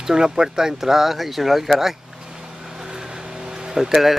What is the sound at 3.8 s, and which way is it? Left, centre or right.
Speech, centre.